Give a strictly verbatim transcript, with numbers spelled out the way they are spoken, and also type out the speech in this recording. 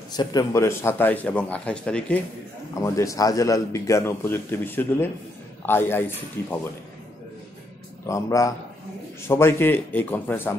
সেপ্টেম্বরের সাতাইশ এবং আঠাইশ তারিখে আমাদের শাহজালাল বিজ্ঞান ও প্রযুক্তি বিশ্ববিদ্যালয়ের আইআইসিটি ভবনে। তো আমরা সবাইকে এই কনফারেন্স।